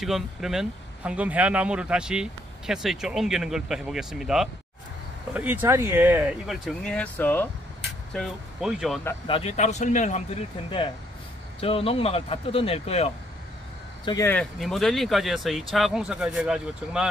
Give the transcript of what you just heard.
지금 그러면 황금 회화나무를 다시 캐서 이쪽 옮기는 걸 또 해보겠습니다. 이 자리에 이걸 정리해서 저 보이죠? 나중에 따로 설명을 한번 드릴 텐데 저 농막을 다 뜯어낼 거예요. 저게 리모델링까지 해서 2차 공사까지 해가지고 정말.